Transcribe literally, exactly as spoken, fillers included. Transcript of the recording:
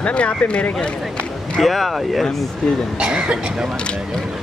Ma'am यहाँ पे मेरे क्या? Yeah, yes.